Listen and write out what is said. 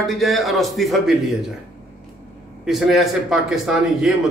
जाए और इस्तीफ़ा भी लिया जाए। इसने ऐसे पाकिस्तानी ये।